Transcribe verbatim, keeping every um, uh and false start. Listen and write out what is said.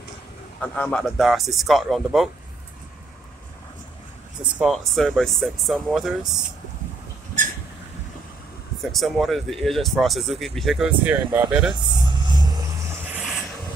And I'm at the Darcy Scott roundabout. It's sponsored by Simpson Motors. Simpson Motors is the agents for Suzuki vehicles here in Barbados.